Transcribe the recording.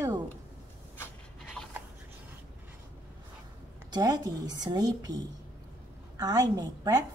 Daddy is sleepy. I make breakfast.